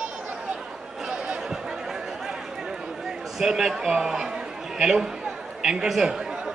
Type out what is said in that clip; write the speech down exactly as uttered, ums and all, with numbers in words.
Sir मैं, hello anchor sir.